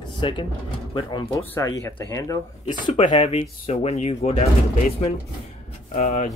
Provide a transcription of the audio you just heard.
Second, but on both sides you have the handle. It's super heavy, so when you go down to the basement,